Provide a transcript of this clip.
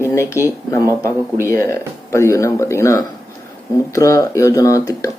இன்னைக்கு நம்ம பார்க்கக்கூடிய பதிவு என்னன்னு பார்த்தீங்கன்னா, முத்ரா யோஜனா திட்டம்.